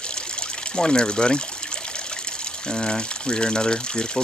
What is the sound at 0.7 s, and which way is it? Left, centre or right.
Speech, centre.